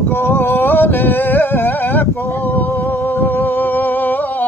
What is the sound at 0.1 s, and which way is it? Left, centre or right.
Music, left.